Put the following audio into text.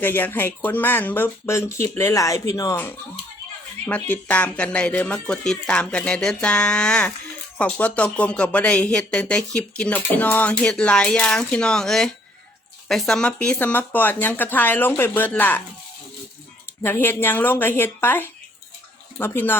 ก็อยากให้คนมาเบิ่งคลิปหลายๆพี่น้อง มาติดตามกันได้เด้อมากดติดตามกันได้เด้อจ้า ครอบครัวตอกลมกับบ่ได้เฮ็ดตั้งแต่คลิปกินดอกพี่น้องเฮ็ดหลายอย่างพี่น้องเอ้ย ไปซัมมาปีซัมมาปอดหยังกระทายลงไปเบิดละ อยากเฮ็ดหยังลงก็เฮ็ดไป เนาะพี่น้อง